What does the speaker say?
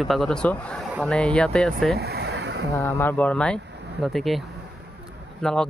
বিভাগত আছোঁ, মানে ইয়াতে আছে আমাৰ বৰমাই। গতিকে আপোনালোকক।